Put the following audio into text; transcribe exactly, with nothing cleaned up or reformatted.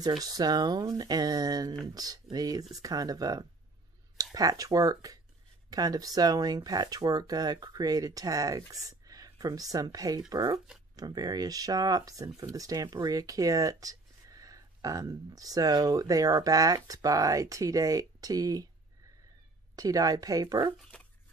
Are sewn, and these is kind of a patchwork kind of sewing, patchwork uh, created tags from some paper from various shops and from the Stamperia kit. Um, so they are backed by tea, tea, tea dye paper.